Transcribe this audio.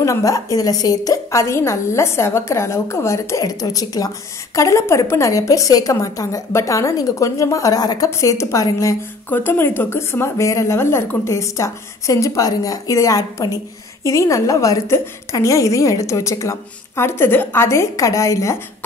நம்ம இதில் சேர்த்து அதையும் நல்லா செவக்கிற அளவுக்கு வறுத்து எடுத்து வச்சுக்கலாம். கடலைப்பருப்பு நிறைய பேர் சேர்க்க மாட்டாங்க. பட் ஆனால் நீங்கள் கொஞ்சமாக ஒரு அரை கப் சேர்த்து பாருங்களேன், கொத்தமல்லி தொக்கு சும்மா வேறு லெவலில் இருக்கும் டேஸ்ட்டாக. செஞ்சு பாருங்கள். இதை ஆட் பண்ணி இதையும் நல்லா வறுத்து தனியாக இதையும் எடுத்து வச்சுக்கலாம். அடுத்தது அதே கடாயில்